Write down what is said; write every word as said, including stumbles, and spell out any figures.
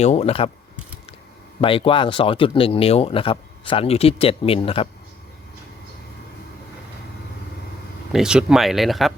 นิ้วนะครับ ใบกว้าง สองจุดหนึ่ง นิ้วนะครับ สันอยู่ที่ เจ็ด มิลนะครับ นี่ชุดใหม่เลยนะครับ